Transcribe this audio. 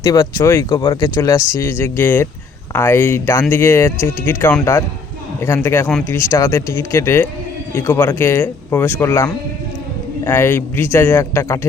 দেখতে পাচ্ছ ইকো পার্কে চলে আসছি, যে গেট, আর এই ডান দিকে হচ্ছে টিকিট কাউন্টার। এখান থেকে এখন 30 টাকাতে টিকিট কেটে ইকো পার্কে প্রবেশ করলাম। এই ব্রিজ আছে একটা কাঠের।